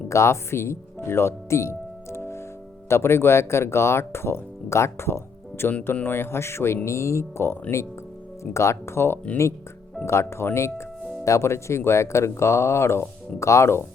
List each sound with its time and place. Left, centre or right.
0.1 s speech: left